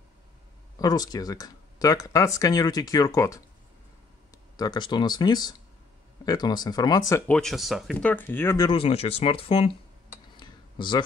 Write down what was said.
Русский язык. Так, отсканируйте QR-код. Так, а что у нас вниз? Это у нас информация о часах. Итак, я беру, значит, смартфон.